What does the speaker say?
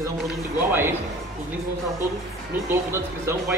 Um produto igual a esse, os links vão estar todos no topo da descrição. Vai.